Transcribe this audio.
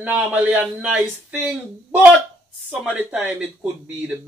Normally a nice thing, but some of the time it could be the